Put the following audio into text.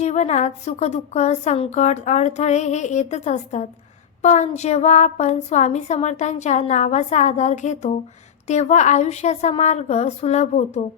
जीवनात सुखदुःख, संकट, अडथळे हे येतच असतात, पण जेव्हा आपण स्वामी समर्थांच्या नावाचा आधार घेतो तेव्हा आयुष्याचा मार्ग सुलभ होतो.